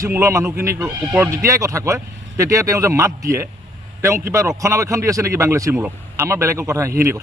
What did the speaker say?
মূলৰ মানুহখিনিৰ ওপৰত যেতিয়াই কথা কয়, তেতিয়া তেওঁ যে মাত দিয়ে, তেওঁ কিবা ৰক্ষণাবেক্ষণ দি আছে নেকি বাংলাদেশী মূলক? আমাৰ বেলেগৰ কথা, সেইখিনি কথা।